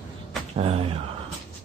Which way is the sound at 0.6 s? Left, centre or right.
Right.